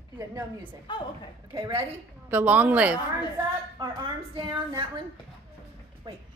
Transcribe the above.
Yeah, no music. Oh, okay. Okay, ready? The long live. Arms up, our arms down, that one. Wait.